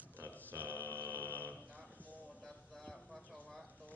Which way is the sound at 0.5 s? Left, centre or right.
Right.